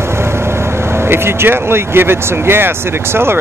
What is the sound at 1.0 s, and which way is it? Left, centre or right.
Speech, right.